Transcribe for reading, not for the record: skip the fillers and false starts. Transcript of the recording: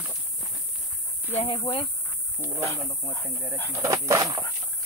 Ya se fue. Jugando con este enguerecho.